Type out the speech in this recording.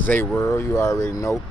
Zay World, you already know.